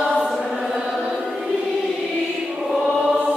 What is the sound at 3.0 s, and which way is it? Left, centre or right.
Music, right.